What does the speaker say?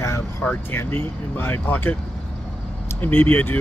Have hard candy in my pocket, and maybe I do.